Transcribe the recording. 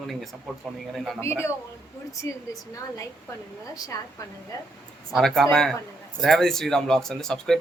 நீங்கள் சப்போர்ட் பண்ணுவீங்கன்னு நான் நம்புறேன். வீடியோ உங்களுக்கு பிடிச்சிருந்துச்சுன்னா லைக் பண்ணுங்க, ஷேர் பண்ணுங்க, மறக்காம subscribe பண்ணுங்க. ரேவதி ஸ்ரீராம் vlogs வந்து சப்ஸ்கிரைப்.